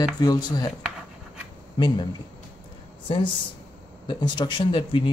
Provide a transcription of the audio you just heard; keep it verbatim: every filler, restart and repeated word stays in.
That we also have main memory. Since the instruction that we need